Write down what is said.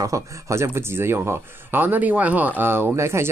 好像不急着用哈。好，那另外哈，我们来看一下。